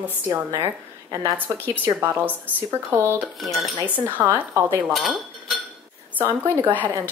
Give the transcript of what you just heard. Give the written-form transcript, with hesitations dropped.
Steel in there, and that's what keeps your bottles super cold and nice and hot all day long. So I'm going to go ahead and